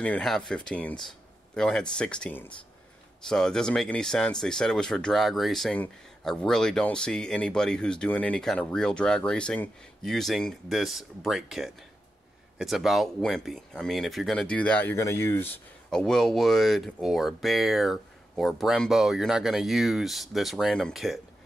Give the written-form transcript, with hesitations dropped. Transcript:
Didn't even have 15s. They only had 16s. So it doesn't make any sense. They said it was for drag racing. I really don't see anybody who's doing any kind of real drag racing using this brake kit. It's about wimpy. I mean, if you're going to do that, you're going to use a Wilwood or a Bear or Brembo. You're not going to use this random kit.